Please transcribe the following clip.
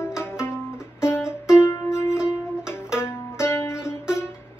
(no speech)